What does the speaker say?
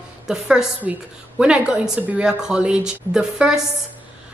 The first week when I got into Berea College, the first